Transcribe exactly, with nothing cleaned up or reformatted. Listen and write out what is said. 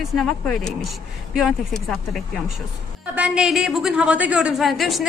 Sinovac böyleymiş. BioNTech sekiz hafta bekliyormuşuz. Ben Leyli'yi bugün havada gördüm zannediyorum. Şimdi.